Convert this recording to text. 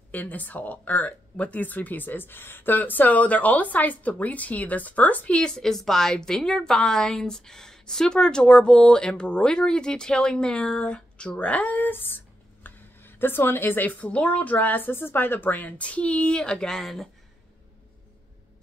In this haul, or with these three pieces. So they're all a size 3T. This first piece is by Vineyard Vines. Super adorable embroidery detailing there. Dress. This one is a floral dress. This is by the brand T. Again,